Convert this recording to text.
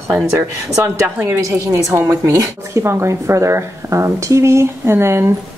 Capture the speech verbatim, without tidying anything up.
Cleanser. So I'm definitely gonna be taking these home with me. Let's keep on going further. Um, T V and then